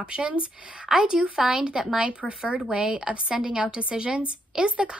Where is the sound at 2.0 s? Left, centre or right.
Right.